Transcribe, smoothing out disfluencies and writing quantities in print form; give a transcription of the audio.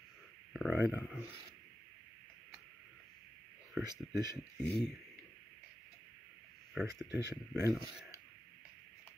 Right on. First edition Eevee. First edition Venoman.